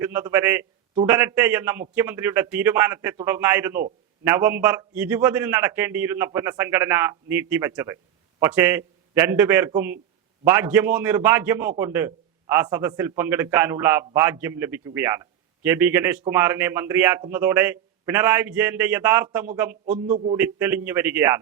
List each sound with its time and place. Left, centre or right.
0.0 s a man's voice: centre
19.8 s a man's voice: right
20.3 s a man's voice: centre